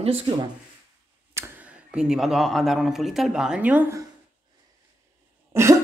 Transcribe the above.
Schiuma. Quindi vado a dare una pulita al bagno.